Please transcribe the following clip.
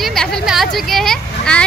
महफिल में आ चुके हैं।